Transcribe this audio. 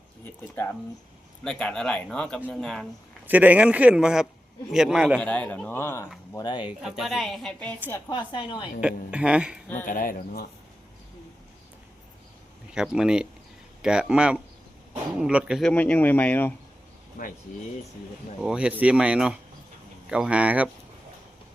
เฮ็ดไปตามรายการอะไรเนาะกับเนื้องาน สิได้เงินขึ้นบ่ครับเฮ็ดมาแล้ว ก็ได้แล้วเนาะบ่ได้ ถ้าบ่ได้ให้ไปเสือดข้อไส้หน่อย เออ ฮะ มันก็ได้แล้วเนาะ ครับมื้อนี้ก็มารถก็คือมันยังใหม่ๆเนาะ ไม่สีเฮ็ดใหม่ โอ้เฮ็ดสีใหม่เนาะ95ครับ